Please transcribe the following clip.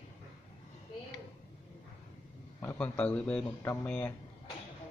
Máy khoan từ BB 100E.